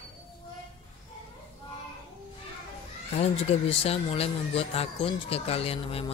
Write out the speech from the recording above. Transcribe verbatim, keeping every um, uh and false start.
Kalian juga bisa mulai membuat akun jika kalian memang.